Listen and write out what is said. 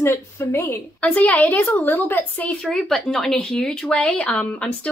It for me. And so yeah, it is a little bit see-through, but not in a huge way. I'm still